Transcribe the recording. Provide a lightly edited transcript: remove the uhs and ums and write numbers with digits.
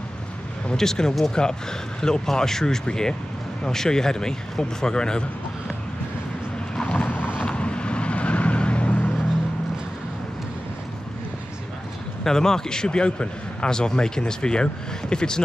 And we're just going to walk up a little part of Shrewsbury here. I'll show you ahead of me, before I go in over. Now the market should be open as of making this video. If it's